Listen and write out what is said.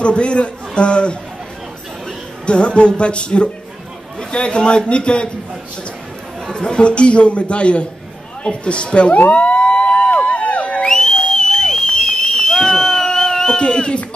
Proberen de Humble Badge hier. Niet kijken, Mike, niet kijken. Het Humble Ego medaille op te spelden. Oké, ik geef.